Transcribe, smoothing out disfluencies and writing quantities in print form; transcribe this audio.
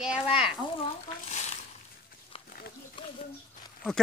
แกว่า เอาลองก่อน